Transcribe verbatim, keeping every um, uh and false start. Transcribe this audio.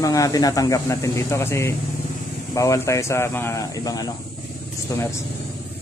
Mga tinatanggap natin dito kasi bawal tayo sa mga ibang ano customers.